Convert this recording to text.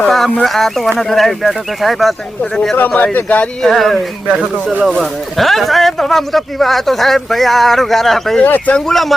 આ તો વાના ધરાવી બેઠો તો સાહેબ, આ તંગુ છોકરા માટે ગાડી બેઠો તો. ચલાવવા. હે સાહેબ, બાબા, હું તો પીવા આવ્યો તો સાહેબ, ભાઈ, આ હારું ગારા ભાઈ. એ ચંગુલા.